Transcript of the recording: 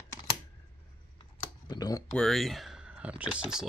But don't worry, I'm just as